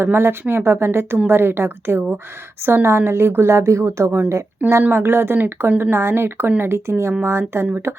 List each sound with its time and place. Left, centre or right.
0.0 s speech: right
4.8 s speech: right